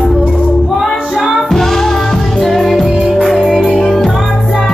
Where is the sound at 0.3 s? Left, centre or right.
Centre.